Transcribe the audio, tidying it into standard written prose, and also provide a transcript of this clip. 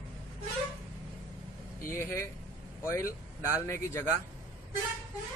ये है ऑयल डालने की जगह।